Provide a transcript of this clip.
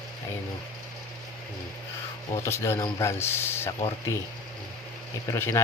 Ayun o. Utos daw ng branch sa korte. Eh, pero sinabi